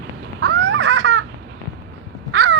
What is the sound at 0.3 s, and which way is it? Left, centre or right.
Baby laughter, right.